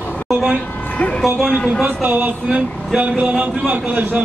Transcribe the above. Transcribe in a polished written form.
Kobani Kumpas davasının yargılanan tüm arkadaşlar.